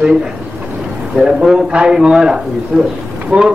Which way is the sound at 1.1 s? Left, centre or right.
Centre.